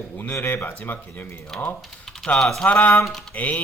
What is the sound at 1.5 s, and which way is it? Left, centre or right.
Speech, centre.